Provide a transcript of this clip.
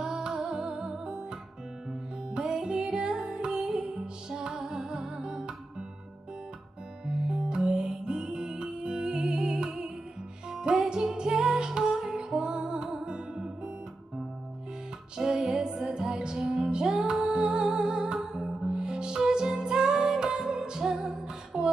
美丽的衣裳，对你，对镜贴花黄，这夜色太紧张，时间太漫长。我。